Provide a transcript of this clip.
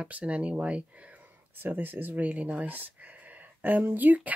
In any way. So this is really nice. You